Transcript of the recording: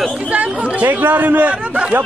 Tekrarını yap.